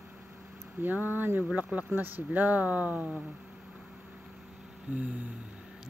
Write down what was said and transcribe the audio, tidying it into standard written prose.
Yan, may bulaklak na sila.